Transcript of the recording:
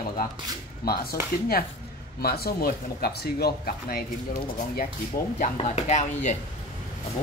Bà con. Mã số 9 nha. Mã số 10 là một cặp Sigo, cặp này thì em giao lưu bà con giá chỉ 400 thôi, cao như vậy.